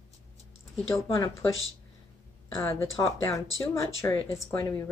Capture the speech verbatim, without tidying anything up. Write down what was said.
You don't want to push uh, the top down too much or it's going to be